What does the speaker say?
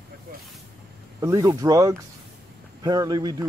Illegal drugs. Apparently we do